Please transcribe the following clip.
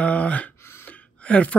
I had a